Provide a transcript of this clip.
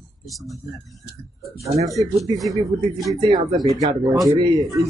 त्यो सम्बन्धी। भनेपछि बुद्धिजीवी चाहिँ अझ भेटघाट भयो धेरै।